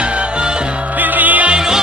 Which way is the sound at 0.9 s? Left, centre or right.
Right.